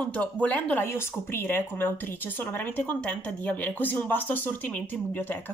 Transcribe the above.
Appunto, volendola io scoprire come autrice, sono veramente contenta di avere così un vasto assortimento in biblioteca.